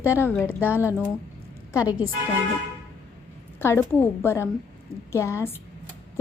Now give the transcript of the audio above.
ఇతర వ్యర్థాలను కరిగిస్తుంది. కడుపు ఉబ్బరం, గ్యాస్.